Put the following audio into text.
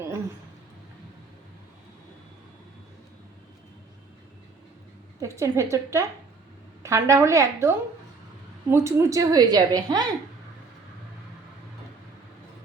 দেখছেন ভেতরটা ঠান্ডা হলে একদম মুচমুচে হয়ে যাবে। হ্যাঁ।